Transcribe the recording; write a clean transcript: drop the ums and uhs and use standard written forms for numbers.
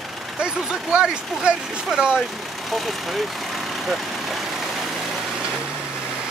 Tens uns aquários porreiros nos faróis. Falta os peixes.